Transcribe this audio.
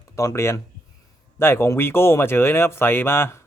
ตอนเปลี่ยน ได้ของวีโก้มาเฉยนะครับ ใส่มา